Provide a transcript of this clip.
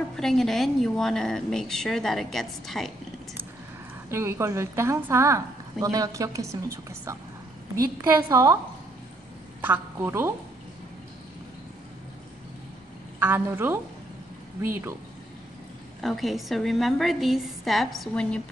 Putting it in, you want to make sure that it gets tightened. 그리고 이걸 넣을 때 항상 너네가 기억했으면 좋겠어. 밑에서 밖으로, 안으로, 위로. Okay, so remember these steps when you